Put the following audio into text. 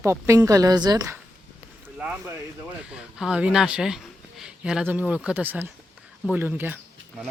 Popping colours आहेत. हा अविनाश आहे, ह्याला तुम्ही ओळखत असाल, बोलून घ्या.